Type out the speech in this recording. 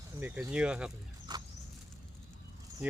อันนี้ก็เหยื่อครับ เหย